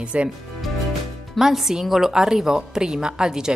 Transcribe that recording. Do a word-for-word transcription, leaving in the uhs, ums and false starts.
Ma il singolo arrivò prima al D J.